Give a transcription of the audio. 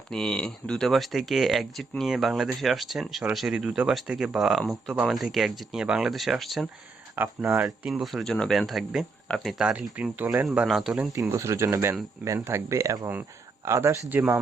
আপনি দূতাবাস থেকে এক্সিট নিয়ে বাংলাদেশে আসছেন, সরাসরি দূতাবাস থেকে বা মুক্ত বামেল থেকে এক্সিট নিয়ে বাংলাদেশে আসছেন, আপনার 3 বছরের জন্য ব্যান থাকবে। আপনি তারহিল প্রিন্ট তোলেন বা না তোলেন, 3 বছরের জন্য ব্যান থাকবে। এবং আদার্স যে